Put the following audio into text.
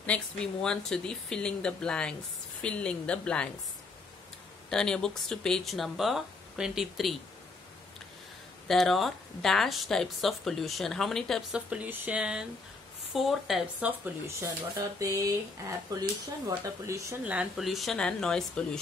Next we move on to the filling the blanks. Filling the blanks. Turn your books to page number 23. There are dash types of pollution. How many types of pollution? 4 types of pollution. What are they? Air pollution, water pollution, land pollution and noise pollution.